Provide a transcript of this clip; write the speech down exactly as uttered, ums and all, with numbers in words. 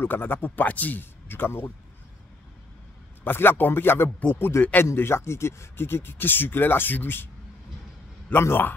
Le Canada pour partir du Cameroun. Parce qu'il a compris qu'il y avait beaucoup de haine déjà qui, qui, qui, qui, qui circulait là sur lui. L'homme noir.